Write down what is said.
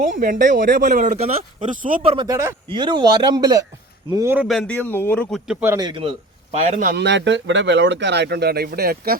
വെണ്ടയും ഒരേപോലെ വിളവെടുക്കുന്ന ഒരു super method. ഈ ഒരു വരമ്പില് 100 ബന്ദിയും 100 കുറ്റിപ്പയറാണ് ഇരിക്കുന്നത്. പയർ നന്നായിട്ട് ഇവിടെ വിളവെടുക്കാറായിട്ടുണ്ട് കേട്ടോ. ഇവിടെയൊക്കെ